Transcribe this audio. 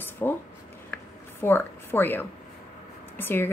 Useful for you. So you're